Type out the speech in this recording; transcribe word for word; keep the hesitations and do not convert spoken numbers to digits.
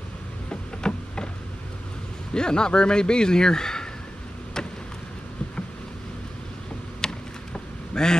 Yeah, not very many bees in here. Man.